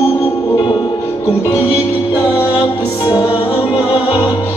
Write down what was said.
Kung di kita kasama.